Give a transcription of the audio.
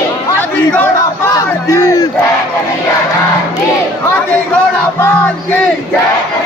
हाथी घोड़ा पालकी, हाथी घोड़ा पालकी।